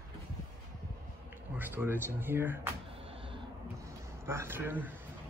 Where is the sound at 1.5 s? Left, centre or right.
Centre.